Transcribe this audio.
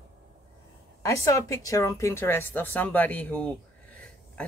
I saw a picture on Pinterest of somebody who, I